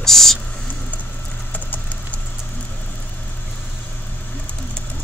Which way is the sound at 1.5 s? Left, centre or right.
Left.